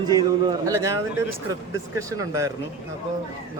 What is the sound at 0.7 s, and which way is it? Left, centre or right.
A man's voice, centre.